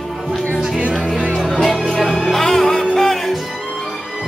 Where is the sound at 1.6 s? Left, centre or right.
Centre.